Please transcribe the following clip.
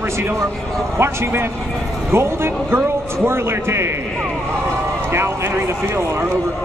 University of Delaware Marching Band Golden Girl Twirler Day. Now entering the field are over